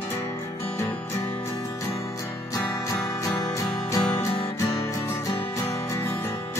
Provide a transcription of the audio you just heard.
(no speech)